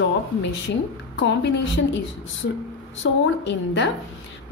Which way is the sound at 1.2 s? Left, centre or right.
Left.